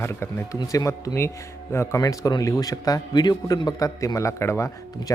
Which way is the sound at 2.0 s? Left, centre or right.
Left.